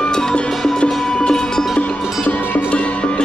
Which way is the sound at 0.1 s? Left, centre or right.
Centre.